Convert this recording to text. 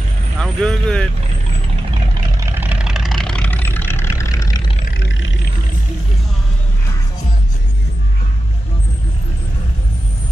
I'm good, good.